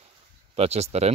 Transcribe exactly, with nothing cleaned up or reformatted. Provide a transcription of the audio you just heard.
Pe acest teren.